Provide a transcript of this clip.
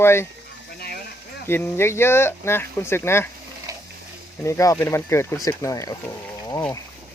วยๆ กินเยอะๆนะคุณศึกนะ อันนี้ก็เป็นวันเกิดคุณศึกหน่อย โอ้โห